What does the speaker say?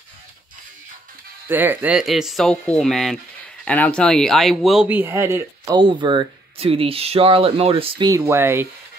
There, that is so cool, man. And I'm telling you, I will be headed over to the Charlotte Motor Speedway.